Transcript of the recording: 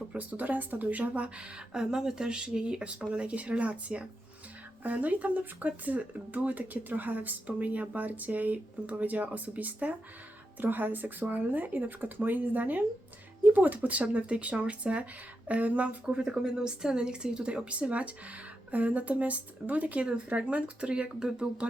Po prostu dorasta, dojrzewa. Mamy też jej wspomniane jakieś relacje. No i tam na przykład były takie trochę wspomnienia bardziej, bym powiedziała, osobiste, trochę seksualne i na przykład moim zdaniem nie było to potrzebne w tej książce. Mam w głowie taką jedną scenę, nie chcę jej tutaj opisywać, natomiast był taki jeden fragment, który jakby był bardzo